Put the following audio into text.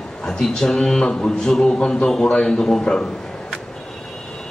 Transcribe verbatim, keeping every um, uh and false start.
అతి చిన్న గుజ్జు రూపంతో కూడా ఎందుకుంటాడు?